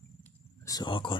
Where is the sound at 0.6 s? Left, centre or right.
Centre.